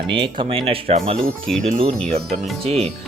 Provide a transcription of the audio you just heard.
అనేకమైన శ్రమలు కీడులు నీ యొద్ద నుంచి